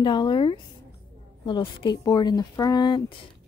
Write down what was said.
Little skateboard in the front.